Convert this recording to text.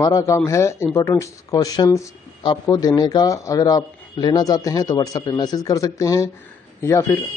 हमारा काम है इम्पोर्टेंट क्वेश्चंस आपको देने का। अगर आप लेना चाहते हैं तो व्हाट्सएप पे मैसेज कर सकते हैं या फिर।